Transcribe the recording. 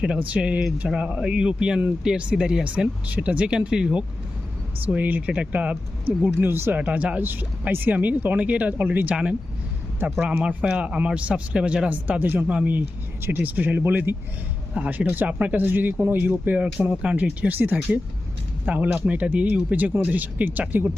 সেটা হচ্ছে যারা ইউরোপিয়ান টিআরসি দাঁড়িয়ে আছেন, সেটা যে কান্ট্রির হোক। সো এই রিলেটেড একটা গুড নিউজ এটা যা পাইছি আমি, তো অনেকে এটা অলরেডি জানেন। তারপর আমার সাবস্ক্রাইবার যারা আছে তাদের জন্য আমি সেটা স্পেশালি বলে দিই। আর সেটা হচ্ছে আপনার কাছে যদি কোনো ইউরোপের কোনো কান্ট্রি টিআরসি থাকে, তাহলে আপনি এটা দিয়ে ইউরোপে যে কোনো দেশে চাকরি করতে।